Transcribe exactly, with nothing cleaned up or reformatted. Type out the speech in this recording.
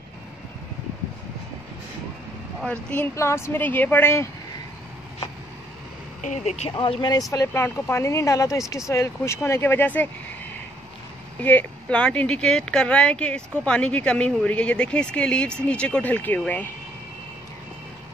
और तीन प्लांट्स मेरे ये पड़े हैं। ये देखिए, आज मैंने इस वाले प्लांट को पानी नहीं डाला तो इसकी सॉइल खुश्क होने की वजह से ये प्लांट इंडिकेट कर रहा है कि इसको पानी की कमी हो रही है। ये देखें, इसके लीव्स नीचे को ढलके हुए हैं।